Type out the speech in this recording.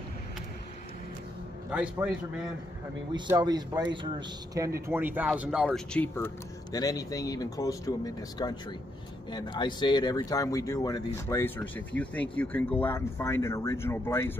Nice Blazer, man. I mean, we sell these Blazers $10,000 to $20,000 cheaper than anything even close to them in this country. And I say it every time we do one of these Blazers. If you think you can go out and find an original Blazer,